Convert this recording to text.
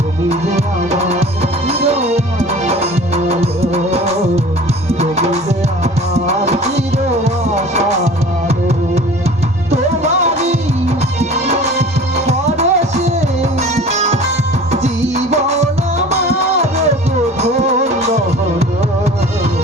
তুমি যে আমার চির আলো, তুমি যে আমার চির আশার আলো। তোমারই পরশে জীবন আমার ধন্য হলো।